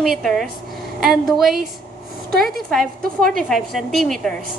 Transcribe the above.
And weighs 35 to 45 centimeters.